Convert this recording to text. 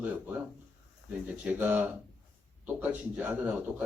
거였고요. 근데 이제 제가 똑같이 이제 아들하고 똑같이.